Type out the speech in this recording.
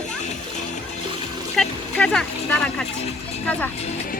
가자, 나랑 같이 가자.